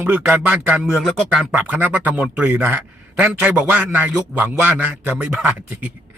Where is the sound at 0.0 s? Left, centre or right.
Right.